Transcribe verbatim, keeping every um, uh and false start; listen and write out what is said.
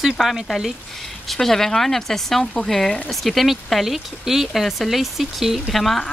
Super métallique. Je sais pas, j'avais vraiment une obsession pour euh, ce qui était métallique. Et euh, celui-là ici qui est vraiment